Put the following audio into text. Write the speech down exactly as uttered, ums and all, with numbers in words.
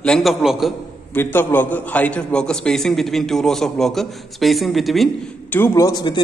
Length of block, width of block, height of block, spacing between two rows of block, spacing between two blocks within.